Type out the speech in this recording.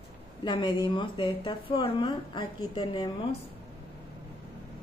La medimos de esta forma. Aquí tenemos.